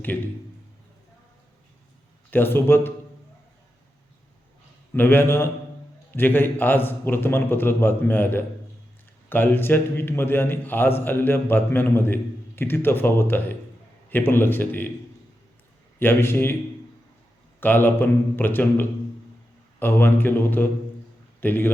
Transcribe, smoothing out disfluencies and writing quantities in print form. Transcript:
केली. त्यासोबत नव्यानं जे काही आज वर्तमानपत्रात बातम्या आल्या, कालच्या ट्विटमध्ये आणि आज आलेल्या बातम्यांमध्ये किती तफावत आहे हे पण लक्षात येईल. याविषयी काल आपण प्रचंड आव्हान केलं होतं टेलिग्राम.